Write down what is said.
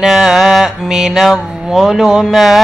من الظلمات.